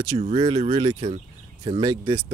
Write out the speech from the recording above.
You really, really can make this.